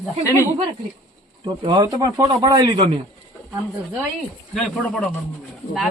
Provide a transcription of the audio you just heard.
તો હવે તો પણ ફોટો પડાવી લીધો મેં. આમ તો જોઈ. ફોટો પડો.